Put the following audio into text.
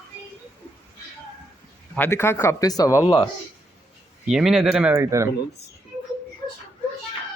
Hadi kalk abdest al valla. Yemin ederim eve giderim.